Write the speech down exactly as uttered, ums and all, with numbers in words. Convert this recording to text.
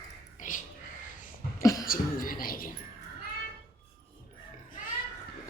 ഇങ്ങനെ കാര്യം.